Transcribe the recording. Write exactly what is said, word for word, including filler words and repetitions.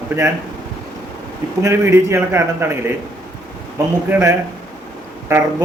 അപ്പോൾ ഞാൻ ഇപ്പം ഇങ്ങനെ വീഡിയോ ചെയ്യാനുള്ള കാരണം എന്താണെങ്കിൽ, മമ്മൂക്കയുടെ ടർബോ.